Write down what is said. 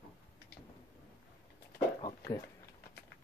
Okay.